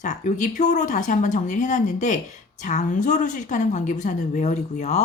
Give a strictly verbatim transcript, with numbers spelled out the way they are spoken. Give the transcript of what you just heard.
자, 여기 표로 다시 한번 정리를 해놨는데 장소를 수식하는 관계부사는 where이고요.